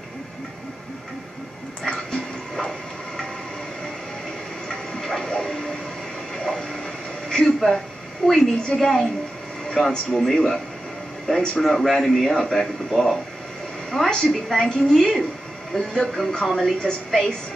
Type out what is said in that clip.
Cooper, we meet again. Constable Neyla, thanks for not ratting me out back at the ball. Oh, I should be thanking you. The look on Carmelita's face.